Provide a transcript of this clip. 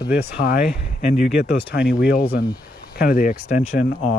This high, and you get those tiny wheels and kind of the extension.